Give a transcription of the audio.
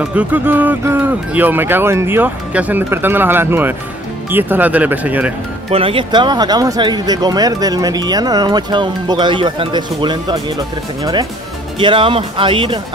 Cu, cu, cu, cu. Yo me cago en Dios, que hacen despertándonos a las 9. Y esto es la TLP, señores. Bueno, aquí estamos, acabamos de salir de comer del Meridiano. Nos hemos echado un bocadillo bastante suculento aquí los tres señores. Y ahora vamos a ir